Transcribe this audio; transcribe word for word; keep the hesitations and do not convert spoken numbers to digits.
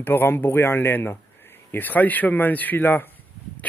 Un peu rembourré en laine. Et franchement, celui-là,